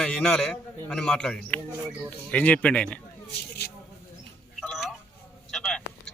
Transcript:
వినాలే అని మాట్లాడిండు. ఏం చెప్పిండు ఆయన?